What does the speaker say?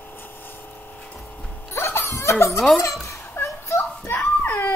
There we go. I'm so bad.